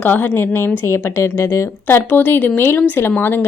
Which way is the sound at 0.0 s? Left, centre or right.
Left.